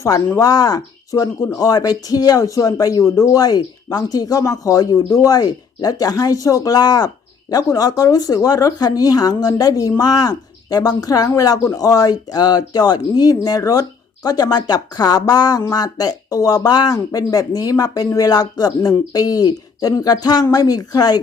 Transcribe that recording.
ฝันว่าชวนคุณออยไปเที่ยวชวนไปอยู่ด้วย บางทีก็มาขออยู่ด้วย แล้วจะให้โชคลาภแล้วคุณออยก็รู้สึกว่ารถคันนี้หาเงินได้ดีมาก แต่บางครั้งเวลาคุณออยจอดงีบในรถ ก็จะมาจับขาบ้าง มาแตะตัวบ้าง เป็นแบบนี้มาเป็นเวลาเกือบ1 ปี จนกระทั่งไม่มีใคร